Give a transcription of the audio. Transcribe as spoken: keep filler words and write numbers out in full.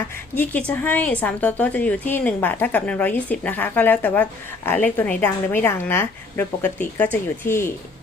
ยี่กิจจะให้ สาม ตัวโต๊ะจะอยู่ที่ หนึ่ง บาทเท่ากับ ร้อยยี่สิบ นะคะ ก็แล้วแต่ว่าเลขตัวไหนดังหรือไม่ดังนะ โดยปกติก็จะอยู่ที่